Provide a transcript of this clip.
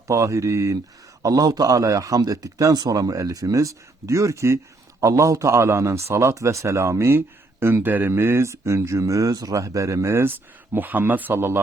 Tahirin. Allahu Teala'ya hamd ettikten sonra müellifimiz diyor ki Allahu Teala'nın salat ve selami önderimiz, öncümüz, rehberimiz Muhammed sallallahu